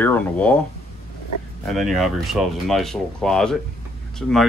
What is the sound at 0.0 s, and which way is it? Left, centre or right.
Speech, centre.